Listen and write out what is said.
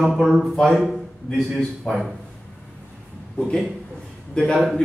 Example 5, this is 5. Okay, the current.